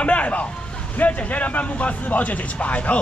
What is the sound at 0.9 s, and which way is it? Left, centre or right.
A man's voice, left.